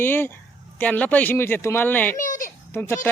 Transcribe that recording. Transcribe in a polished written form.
त्यांना पैसे मिळते, तुम्हाला नाही. तुमचं.